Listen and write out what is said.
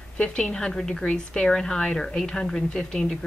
1500 degrees Fahrenheit or 815 degrees.